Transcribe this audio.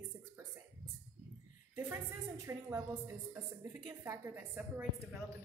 6%. Differences in training levels is a significant factor that separates developed and